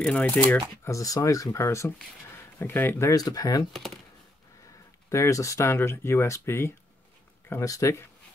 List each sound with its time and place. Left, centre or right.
0.0 s speech: centre
0.8 s speech: left
2.3 s a sound: left
3.0 s speech: left
3.7 s speech: centre
5.1 s speech: left
7.6 s speech: left